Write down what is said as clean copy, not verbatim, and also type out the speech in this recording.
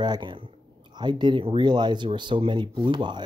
Dragon. I didn't realize there were so many Blue Eyes.